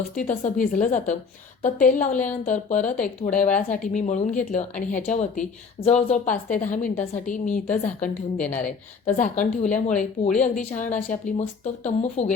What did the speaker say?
व्यवस्थित असं भिजलं जातं. तर तेल लावल्यानंतर परत एक थोड्या वेळासाठी मी मळून घेतलं आणि ह्याच्यावरती जवळजवळ 5 ते 10 मिनिटांसाठी मी इथं झाकण ठेवून देणार आहे. तर झाकण ठेवल्यामुळे पोळी अगदी छान अशी आपली मस्त टम्म फुगेल.